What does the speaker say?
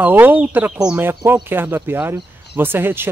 Outra colmeia qualquer do apiário, você